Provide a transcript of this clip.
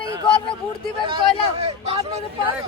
Eagle রে vote দিবেন কইলাম, আপনার।